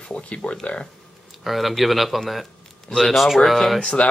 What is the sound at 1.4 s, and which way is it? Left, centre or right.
Speech, centre.